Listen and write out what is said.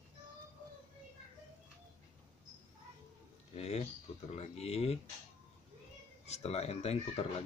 Oke, putar lagi. Setelah enteng putar lagi.